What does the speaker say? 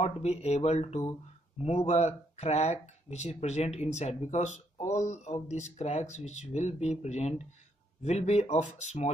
Be able to move a crack which is present inside, because all of these cracks which will be present will be of small.